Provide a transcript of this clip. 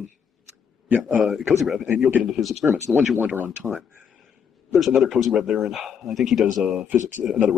Kozyrev, and you'll get into his experiments. The ones you want are on time. There's another Kozyrev there, and I think he does physics, another